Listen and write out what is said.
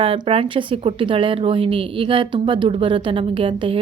Franchise ಕೊಟ್ಟಿದ್ದಾಳೆ Rohini, ಈಗ ತುಂಬ ದುಡ್ಡು ಬರುತ್ತೆ ನಮಗೆ ಅಂತ ಹೇಳಿ.